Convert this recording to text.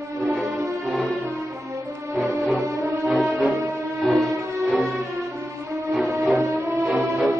(no speech)